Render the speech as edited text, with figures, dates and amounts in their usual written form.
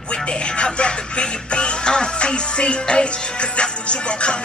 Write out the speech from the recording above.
With that, I'd rather be a B-I-C-C-H, 'cause that's what you gon' call me.